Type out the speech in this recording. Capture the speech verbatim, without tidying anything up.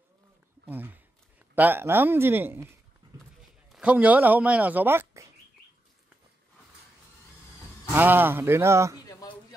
Tệ lắm chứ nị. Không nhớ là hôm nay là gió Bắc. À, đến uh,